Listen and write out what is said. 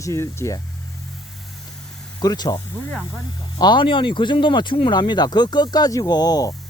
그렇죠. 멀리 안 가니까. 아니, 그 정도만 충분합니다. 그 끝 가지고.